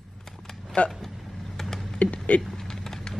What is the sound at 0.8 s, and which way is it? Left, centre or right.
Speech, left.